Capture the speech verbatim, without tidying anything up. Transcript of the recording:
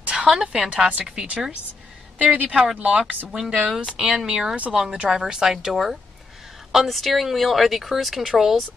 Ton of fantastic features. There are the powered locks, windows, and mirrors along the driver's side door. On the steering wheel are the cruise controls.